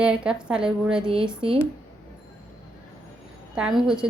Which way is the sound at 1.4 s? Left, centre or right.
Right.